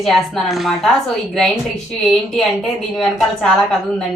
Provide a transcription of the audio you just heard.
చేస్తున్నాను అనమాట. సో ఈ గ్రైండర్ ఇష్యూ ఏంటి అంటే దీని వెనకాల చాలా కథ ఉందండి.